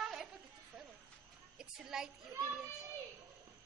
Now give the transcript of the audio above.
Ver porque esto es fuego. It's light, you idiots.